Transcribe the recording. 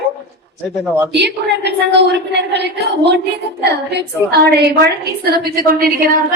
இயக்குநர்கள் சங்க உறுப்பினர்களுக்கு ஒன்றிணைந்த பெப்சி கார்டை வழங்கி சிறப்பித்துக் கொண்டிருக்கிறார்கள்.